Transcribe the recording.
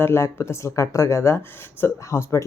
లేకపోతే అసలు కట్టరు కదా. So hospital.